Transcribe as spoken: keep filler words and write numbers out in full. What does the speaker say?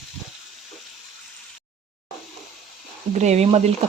ग्रेव्हीमधील.